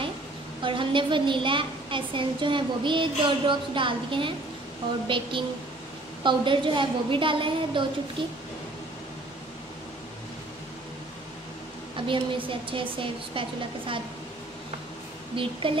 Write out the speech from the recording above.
और हमने vanilla essence जो है वो भी 2 ड्रॉप्स डाल दिए हैं और बेकिंग पाउडर जो है वो भी डाला है 2 चुटकी। अभी हम इसे अच्छे से स्पैचुला के साथ बीट कर।